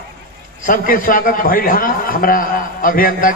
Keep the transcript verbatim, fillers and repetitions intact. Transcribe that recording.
सबके स्वागत भइल। हा हमरा अभियंता।